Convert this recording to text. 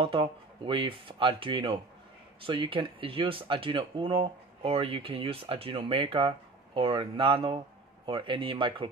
Motor with Arduino. So you can use Arduino Uno, or you can use Arduino Mega or Nano or any micro.